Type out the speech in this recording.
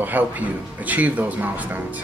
Help you achieve those milestones.